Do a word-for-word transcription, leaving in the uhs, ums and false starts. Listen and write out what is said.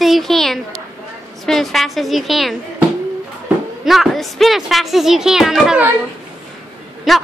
As you can. Spin as fast as you can. Not spin as fast as you can on the hoverboard. No.